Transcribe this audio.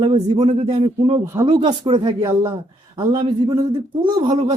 জীবনে যদি আমি কোনো ভালো কাজ করে থাকি, আল্লাহ আল্লাহ আমি জীবনে যদি কোনো ভালো কাজ।